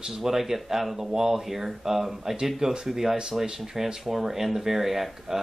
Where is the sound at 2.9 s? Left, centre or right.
Centre.